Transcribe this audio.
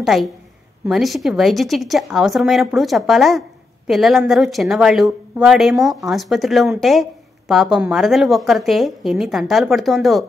ఉంటాయి. మనిషికి వైద్య చికిత్స అవసరమైనప్పుడు చెప్పాలా? పిల్లలందరూ చిన్నవాళ్లు, వాడేమో ఆసుపత్రిలో ఉంటే పాపం మరదలు ఒక్కరితే ఎన్ని తంటాలు పడుతోందో.